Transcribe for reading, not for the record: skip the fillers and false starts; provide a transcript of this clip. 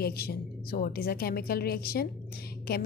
Reaction. So what is a chemical reaction?